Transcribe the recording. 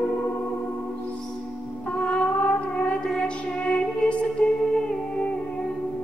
Pater de caelis Deus.